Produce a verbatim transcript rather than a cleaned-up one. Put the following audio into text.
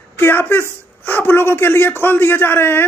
के ऑफिस आप लोगों के लिए खोल दिए जा रहे हैं।